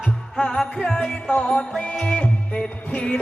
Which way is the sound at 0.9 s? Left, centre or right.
Centre.